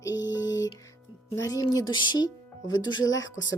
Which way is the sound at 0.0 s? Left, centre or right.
Left.